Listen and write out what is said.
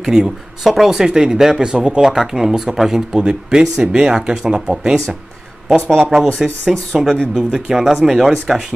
Incrível. Só para vocês terem ideia, pessoal, vou colocar aqui uma música para a gente poder perceber a questão da potência. Posso falar para vocês sem sombra de dúvida que é uma das melhores caixinhas.